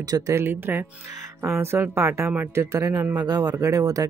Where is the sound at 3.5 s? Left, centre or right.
Right.